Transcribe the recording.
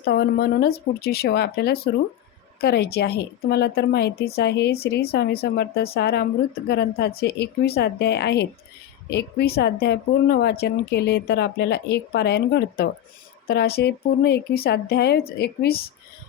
स्तवन म्हणूनच पुढची सेवा आपल्याला सुरू करायची आहे. तुम्हाला तर माहितीच आहे, श्री स्वामी समर्थ सारामृत ग्रंथाचे 21 अध्याय आहेत. 21 अध्याय पूर्ण वाचन केले तर आपल्याला एक पारायण घडतं. तर असे पूर्ण 21 अध्याय, 21.